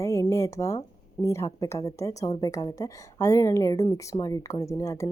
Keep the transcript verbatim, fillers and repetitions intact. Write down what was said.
ಎಣ್ಣೆ ಅಥವಾ ನೀರು ಹಾಕಬೇಕಾಗತ್ತೆ, ಸವರಬೇಕಾಗತ್ತೆ. ಆದರೆ ನಾನು ಎರಡು ಮಿಕ್ಸ್ ಮಾಡಿ ಇಟ್ಕೊಂಡಿದ್ದೀನಿ. ಅದನ್ನು.